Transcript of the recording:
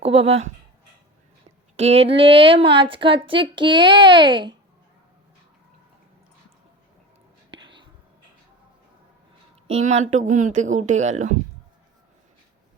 ও বাবা, কেলে মাছ খাচ্ছে কে? এইমাত্র ঘুম থেকে উঠে গেল।